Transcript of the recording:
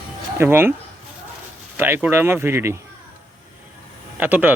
এবং Trichoderma viride এতটা।